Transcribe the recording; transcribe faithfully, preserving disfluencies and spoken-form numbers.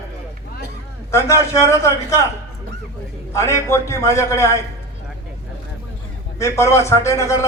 कंधार शहराचा विकास, अनेक गोष्टी माझ्याकडे आहेत. मी परवा साठेनगरला.